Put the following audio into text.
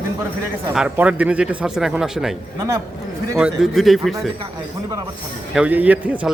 দিন পরে ফিরে গেছে। আর পরের দিনে যেটা ছাড়ছেন এখন আসে নাই? না না, ফিরে গেছে। দুইটাই ফিরছে। শনিবার আবার ছাড়বো। হ্যাঁ, ওই যে ইয়ে থেকে।